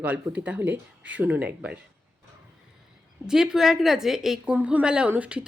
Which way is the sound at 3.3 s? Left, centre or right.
Centre.